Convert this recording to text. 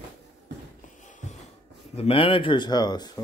The manager's house.